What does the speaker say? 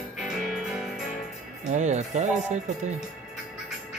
É, tá esse aí que eu tenho.